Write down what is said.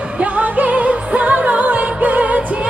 여긴 서로의 끝이.